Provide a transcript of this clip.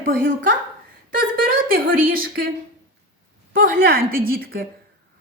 По гілкам та збирати горішки. Погляньте, дітки.